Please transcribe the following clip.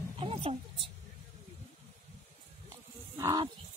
ཨ་ལ་ཚོང་།